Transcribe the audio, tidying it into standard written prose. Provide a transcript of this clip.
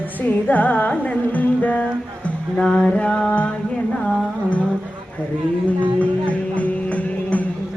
Chidananda Narayana Hare.